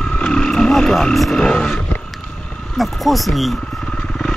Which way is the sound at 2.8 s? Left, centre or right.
Centre.